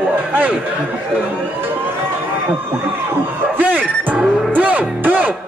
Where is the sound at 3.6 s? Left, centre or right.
Right.